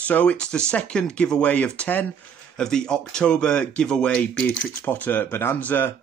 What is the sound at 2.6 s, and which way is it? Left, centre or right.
Speech, centre.